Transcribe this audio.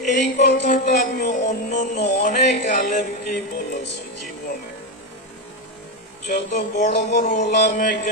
এই কথাটা আমি অন্য অনেক আলেমকেই বলেছি জীবনে। যত বড় বড় ওলামায়ে।